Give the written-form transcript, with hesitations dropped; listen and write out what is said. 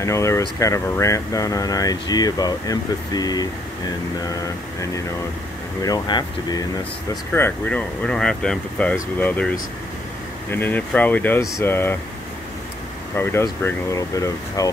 I know there was kind of a rant done on IG about empathy, and you know, we don't have to be, and that's correct. We don't have to empathize with others, and then it probably does bring a little bit of health.